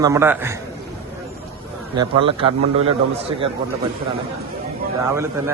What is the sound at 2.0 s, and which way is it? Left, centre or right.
Speech, centre.